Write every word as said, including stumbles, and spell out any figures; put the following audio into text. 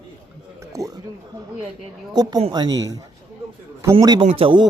꽃, 이런 거 공부해야 돼요. 꽃봉 아니 봉우리 봉자. 오.